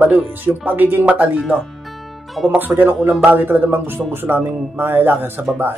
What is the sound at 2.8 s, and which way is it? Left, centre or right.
Speech, right.